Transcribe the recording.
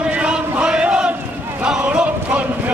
เรารบคน